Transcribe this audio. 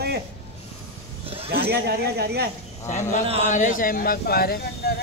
जा रही है, जा रही है, जा रही है। शाहीन बाग पार है, शाहीन बाग पार है।